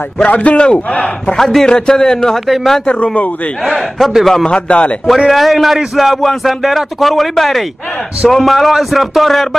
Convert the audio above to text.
War Cabdullow, farxaddii rajadeennu hadday maanta rumowday, Rabbi baa mahaddaa leh. War Ilaahay naariisla abwaan sandheerata kor wali baaray Soomaaloo israbtoo reerba.